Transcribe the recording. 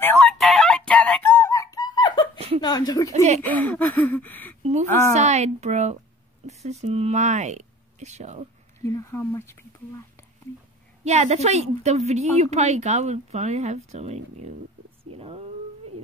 They look identical! Oh my god! No, I'm joking. Okay, move aside, bro. This is my show. You know how much people laughed at me? Yeah, that's why the video you probably got would probably have so many views, you know?